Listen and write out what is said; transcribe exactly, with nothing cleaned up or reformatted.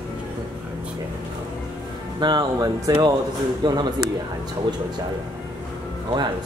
OK，好。那我们最后就是用他们自己语言喊乔不球加油，我会喊。